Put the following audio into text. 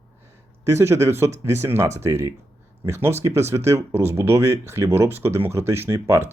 1918 рік Міхновський присвятив розбудові Хліборобсько-демократичної партії.